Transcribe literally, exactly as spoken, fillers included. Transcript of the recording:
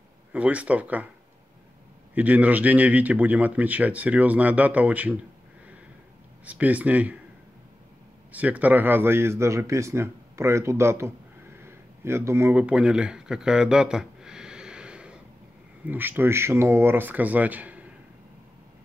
Выставка. И день рождения Вити будем отмечать. Серьезная дата очень. С песней «Сектора газа» есть даже песня про эту дату. Я думаю, вы поняли, какая дата. Ну, что еще нового рассказать?